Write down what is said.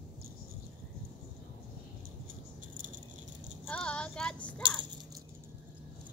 Oh, I got stuck.